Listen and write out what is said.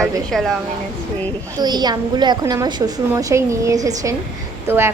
বিশাল আম এনেছে। তো এই আমগুলো এখন আমার শ্বশুরমশাই নিয়ে এসেছেন। তো।